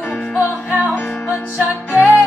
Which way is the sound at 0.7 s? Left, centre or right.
Right.